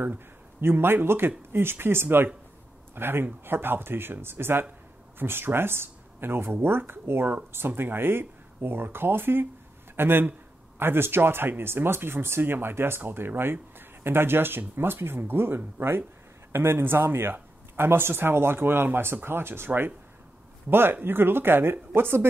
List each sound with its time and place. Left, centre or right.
0.0 s speech: right